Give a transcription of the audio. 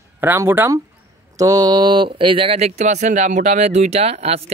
Rambutan. তো এই জায়গায় দেখতে পাচ্ছেন রামবুটামে দুইটা। আজকে।